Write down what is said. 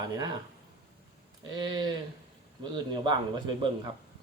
นี่นะ เอ๊ะ มื้ออื่นเนี่ยว่างว่าสิไปเบิ่งครับ